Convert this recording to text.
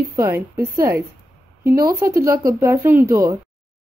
Fine. Besides, he knows how to lock a bathroom door.